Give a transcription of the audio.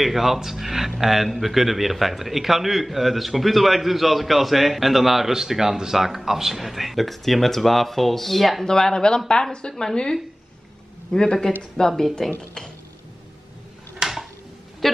Gehad en we kunnen weer verder. Ik ga nu dus computerwerk doen zoals ik al zei en daarna rustig aan de zaak afsluiten. Lukt het hier met de wafels? Ja, er waren er wel een paar mislukt, maar nu heb ik het wel beet, denk ik.